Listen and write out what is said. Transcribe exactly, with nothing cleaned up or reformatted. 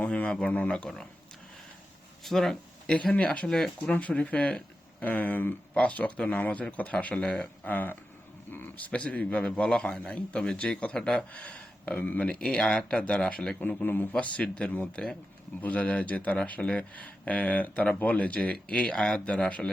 মহিমা বর্ণনা করো। সুতরাং এখানে আসলে কুরআন শরীফে পাঁচ ওয়াক্ত নামাজের কথা আসলে স্পেসিফিকভাবে বলা হয় নাই, তবে যে কথাটা মানে এই আয়াতটার দ্বারা আসলে কোনো কোনো মুফাসসিরদের মধ্যে বোঝা যায় যে তারা আসলে তারা বলে যে এই আয়াত দ্বারা আসলে।